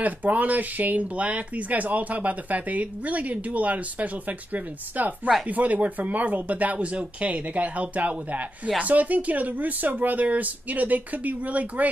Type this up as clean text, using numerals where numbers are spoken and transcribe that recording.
Branagh, Shane Black, these guys all talk about the fact they really didn't do a lot of special effects driven stuff before they worked for Marvel, but that was okay. They got helped out with that. Yeah. So I think, you know, the Russo brothers, you know, they could be really great.